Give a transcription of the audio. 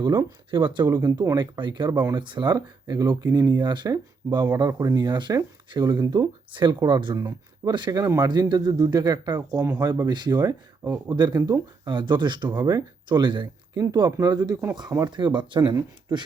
সেই বাচ্চাগুলো কিন্তু অনেক পাইকার বা অনেক সেলার এগুলো কিনে নিয়ে আসে বা অর্ডার করে নিয়ে আসে সেগুলো কিন্তু সেল করার জন্য। এবার সেখানে মার্জিনটা যদি 2 টাকা 1 টাকা কম হয় বা বেশি হয়, ওদের কিন্তু যথেষ্টভাবে চলে যায়। কিন্তু আপনারা যদি কোনো খামার থেকে বাচ্চা নেন, তো।